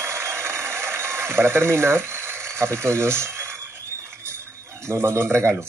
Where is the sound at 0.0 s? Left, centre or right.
Right.